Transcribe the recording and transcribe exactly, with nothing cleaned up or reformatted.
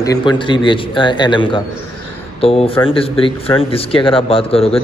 Nineteen point three B H N M का। तो front disc brake, front disc की अगर आप बात करोगे।